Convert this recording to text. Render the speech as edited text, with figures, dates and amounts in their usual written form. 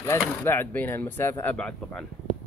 لازم تباعد بينها المسافة أبعد طبعا.